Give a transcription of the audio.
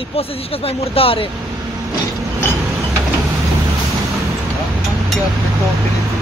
Poți să zici că-s mai murdare. Acum nu chiar pe toate.